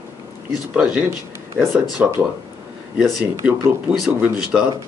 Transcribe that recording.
Isso para a gente é satisfatório. E assim, eu propus ao governo do Estado.